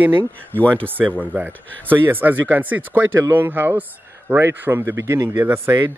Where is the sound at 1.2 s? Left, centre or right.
Right.